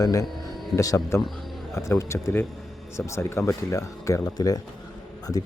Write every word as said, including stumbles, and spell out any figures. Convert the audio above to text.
തന്നെ എന്റെ ശബ്ദം അത്ര ഉച്ചത്തിൽ സംസാരിക്കാൻ പറ്റില്ല. കേരളത്തിലെ അതി.